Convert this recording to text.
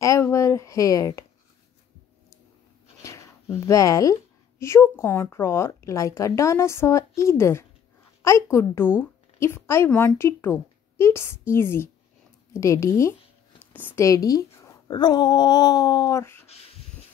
ever heard. Well, you can't roar like a dinosaur either. I could do if I wanted to. It's easy. Ready, steady, roar!